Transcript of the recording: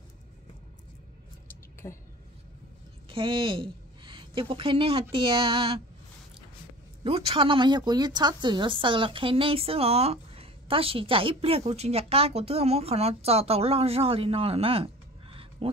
Ok, chỉ có cái này hạt tiền lúc cho nó mà giờ cũng ít chó chỉ có sợ là cái này xí lo ta chỉ chạy ít bia của chính nhà ca của tôi muốn khả năng cho tàu lo ra đi nó là nè.